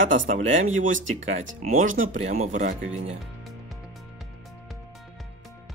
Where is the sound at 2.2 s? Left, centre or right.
Right.